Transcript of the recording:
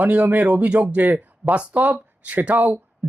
অনিয়মের অভিযোগ যে বাস্তব সেটাও।